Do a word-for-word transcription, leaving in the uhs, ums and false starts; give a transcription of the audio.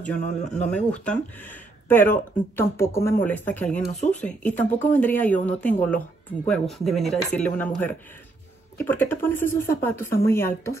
Yo no, no me gustan, pero tampoco me molesta que alguien los use. Y tampoco vendría yo, no tengo los huevos de venir a decirle a una mujer, ¿y por qué te pones esos zapatos tan muy altos?